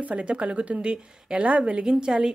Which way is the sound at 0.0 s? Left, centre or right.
Right.